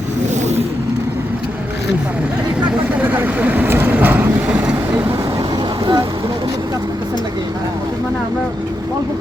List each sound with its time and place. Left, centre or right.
2.9 s vehicle: right
5.4 s vehicle: right